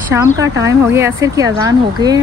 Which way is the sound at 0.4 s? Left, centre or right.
Centre.